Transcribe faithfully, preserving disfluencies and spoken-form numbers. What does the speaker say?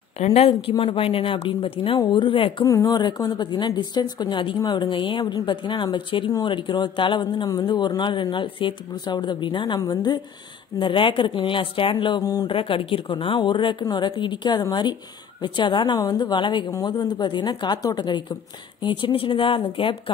ரெண்டாவது முக்கியமான பாயிண்ட் என்ன அப்படின்னு பார்த்தீங்கன்னா, ஒரு ரேக்கும் இன்னொரு ரேக்கும் வந்து பார்த்தீங்கன்னா டிஸ்டன்ஸ் கொஞ்சம் அதிகமாக விடுங்க. ஏன் அப்படின்னு பார்த்தீங்கன்னா, நம்ம செடி மோர் அடிக்கிறோம், தலை வந்து நம்ம வந்து ஒரு நாள் ரெண்டு நாள் சேர்த்து புதுசாக விடுது அப்படின்னா நம்ம வந்து இந்த ரேக் இருக்கு இல்லைங்களா, ஸ்டாண்டில் மூணு ரேக் அடுக்கியிருக்கோம்னா ஒரு ரேக்கு இன்னொரு ரேக்கு இடிக்காத மாதிரி வச்சாதான் நம்ம வந்து வலை வைக்கும் போது வந்து பார்த்தீங்கன்னா காத்தோட்டம் கிடைக்கும். நீங்கள் சின்ன சின்னதாக அந்த கேப்.